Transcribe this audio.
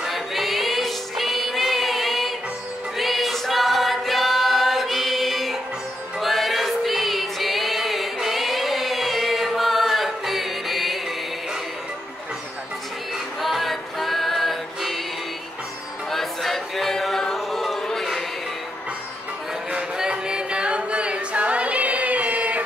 દૃષ્ટિને તૃષ્ણા ત્યાગી પરસ્ત્રી જેને માત રે. જીવા થકી અસત્ય ન બોલે, ધન ધન નવ ચાલે.